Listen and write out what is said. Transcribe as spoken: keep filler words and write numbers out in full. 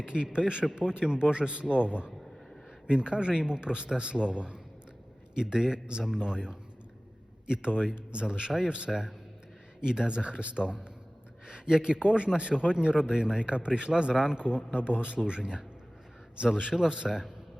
Який пише потім Боже Слово. Він каже йому просте слово: "Іди за мною". І той залишає все і йде за Христом. Як і кожна сьогодні родина, яка прийшла зранку на богослуження, залишила все.